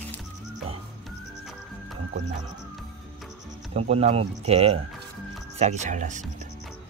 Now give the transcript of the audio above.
네, 병꽃나무 밑에 싹이 잘 났습니다.